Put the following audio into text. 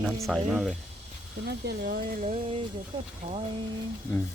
น้ำใสมากเลย อืม